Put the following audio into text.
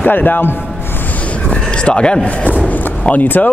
Get it down. Start again. On your